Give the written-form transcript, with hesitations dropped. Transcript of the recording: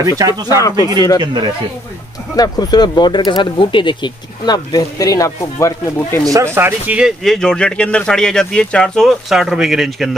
अभी 460 रुपए की रेंज के अंदर ऐसे इतना खूबसूरत बॉर्डर के साथ बूटे देखिए, कितना बेहतरीन आपको वर्क में बूटे मिल सर। सारी चीजें ये जॉर्जेट के अंदर साड़ी आ जाती है 460 रुपए की रेंज के अंदर।